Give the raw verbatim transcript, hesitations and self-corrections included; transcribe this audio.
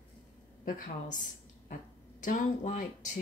because I don't like to.